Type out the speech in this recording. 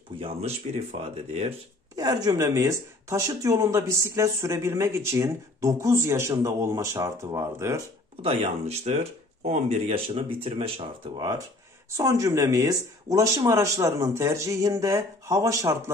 Bu yanlış bir ifadedir. Diğer cümlemiz, taşıt yolunda bisiklet sürebilmek için 9 yaşında olma şartı vardır. Bu da yanlıştır. 11 yaşını bitirme şartı var. Son cümlemiz, ulaşım araçlarının tercihinde hava şartları